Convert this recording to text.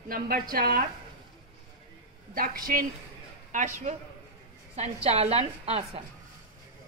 Number 4, दक्षिण अश्व संचालन आसन।